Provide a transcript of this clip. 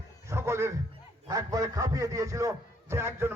সকলের একবারে কাঁপিয়ে দিয়েছিল যে একজন।